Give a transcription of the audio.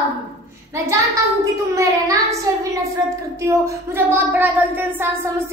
मैं जानता हूँ कि तुम मेरे नाम से भी नफरत करती हो, मुझे बहुत बड़ा गलत इंसान समझती।